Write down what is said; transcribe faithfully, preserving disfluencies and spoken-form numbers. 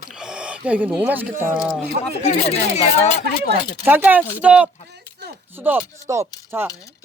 야, 이거 너무 맛있겠다. 잠깐 스톱. 스톱 스톱. 자.